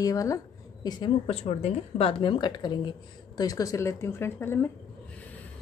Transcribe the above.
ये वाला, इसे हम ऊपर छोड़ देंगे, बाद में हम कट करेंगे। तो इसको सिल लेती हूँ फ्रेंड्स पहले मैं।